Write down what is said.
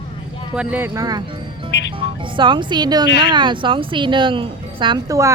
ทวนเลขเนาะค่ะ241เนาะค่ะ241สามตัว